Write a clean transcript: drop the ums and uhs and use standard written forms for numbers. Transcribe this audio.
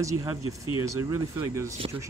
You have your fears, I really feel like there's a situation.